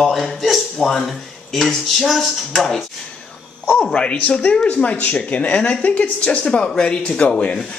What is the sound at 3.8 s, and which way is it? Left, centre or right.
Speech, left.